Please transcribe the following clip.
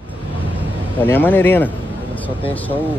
Telinha maneirinha, né? Só tem só o...